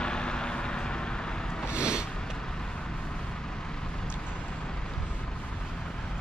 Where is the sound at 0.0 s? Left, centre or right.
Left.